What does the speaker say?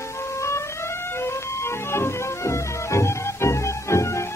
(no speech)